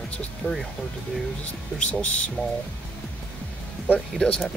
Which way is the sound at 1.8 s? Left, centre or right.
Left.